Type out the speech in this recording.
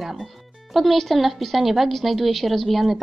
Pod miejscem na wpisanie wagi znajduje się rozwijany